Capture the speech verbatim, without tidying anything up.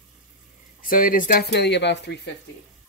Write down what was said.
So it is definitely above three fifty.